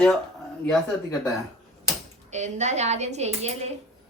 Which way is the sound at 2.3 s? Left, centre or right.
Right.